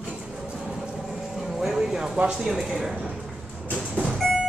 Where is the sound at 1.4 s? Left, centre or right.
Centre.